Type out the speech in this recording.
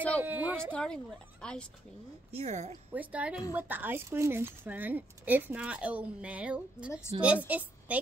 So we're starting with ice cream. Yeah. We're starting with the ice cream in front. If not, it will melt. This is thick.